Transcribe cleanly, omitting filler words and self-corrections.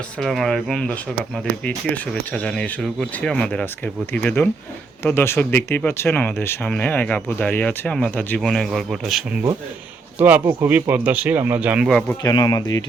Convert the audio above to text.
আসসালামু আলাইকুম দর্শক, আপনাদের প্রীতি ও শুভেচ্ছা জানিয়ে শুরু করছি আমাদের আজকের প্রতিবেদন। তো দর্শক দেখতেই পাচ্ছেন আমাদের সামনে এক আপু দাঁড়িয়ে আছে, আমরা তার জীবনের গল্পটা শুনবো। তো আপু খুবই পদ্মাশীল, আমরা জানবো আপু কেন আমাদের।